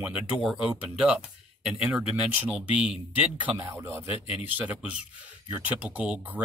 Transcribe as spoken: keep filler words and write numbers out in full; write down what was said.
When the door opened up, an interdimensional being did come out of it, and he said it was your typical gray.